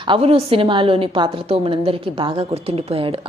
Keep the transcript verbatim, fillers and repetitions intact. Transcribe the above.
అవును సినిమాలోని పాత్రతో మనందరికీ బాగా గుర్తుండిపోయాడు.